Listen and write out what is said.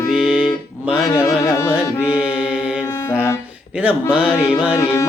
రే మగ మగ మ రే స లేదా మరి మరి.